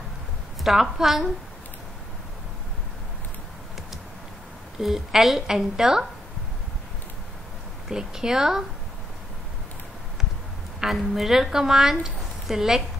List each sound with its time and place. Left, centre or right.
0.7 s a woman's voice: centre
4.7 s speech: centre
7.9 s speech: centre
10.8 s speech: centre